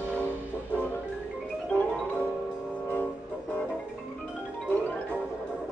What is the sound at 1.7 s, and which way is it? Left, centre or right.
Music, left.